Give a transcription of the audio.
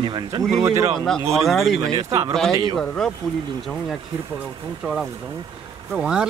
भन्छन्, पूर्वतिर अगाडि नै तयारी गरेर पुली लिन्छौँ, यहाँ खिर पकाउँछौँ, चढाउँछौँ र उहाँहरूले।